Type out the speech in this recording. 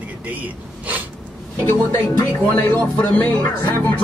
Nigga dead. Thinking with they dick when they off for the meds. Have them.